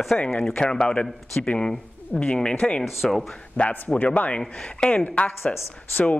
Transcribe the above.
Thing, and you care about it being maintained, so that's what you're buying. And access. So